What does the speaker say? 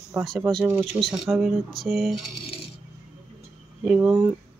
পাশে পাশে প্রচুর শাখা বেরোচ্ছে এবং।